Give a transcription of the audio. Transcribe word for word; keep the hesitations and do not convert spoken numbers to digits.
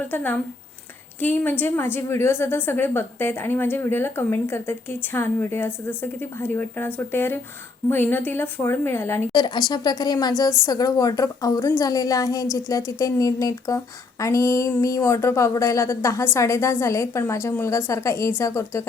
बोलतात ना की म्हणजे माझे व्हिडिओज आता सगळे बघतायत आणि माझ्या व्हिडिओला कमेंट करतायत की छान व्हिडिओ, असं जसं किती भारी वाटतं ना, असं वाटतं यार मेहनतीला फळ मिळालं. आणि तर अशा प्रकारे माझं सगळं वॉर्ड्रोब आवरून झालेलं आहे, जिथल्या तिथे नीटनेटकं. आणि मी वॉर्ड्रोब आवरायला आता दहा साडेदहा झाले, पण माझ्या मुलगासारखा ये जा करतोय.